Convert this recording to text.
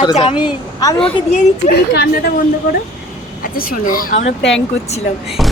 আচ্ছা, আমি ওকে দিয়ে দিচ্ছি, তুমি কান্নাটা বন্ধ করো। আচ্ছা শোনো, আমরা প্র্যাঙ্ক করছিলাম।